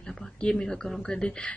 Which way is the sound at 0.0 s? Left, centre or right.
Centre.